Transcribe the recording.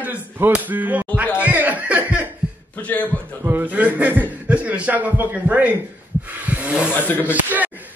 Pussy. I can't. Put your AirPods. Pussy. That's gonna shock my fucking brain. I took a picture.